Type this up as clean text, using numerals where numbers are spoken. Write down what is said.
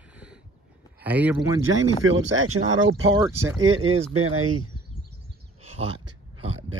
Hey everyone, Jamie Phillips, Action Auto Parts, and it has been a hot, hot day.